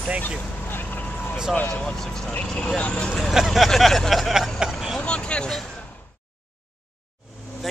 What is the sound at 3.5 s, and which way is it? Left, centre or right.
Speech, centre.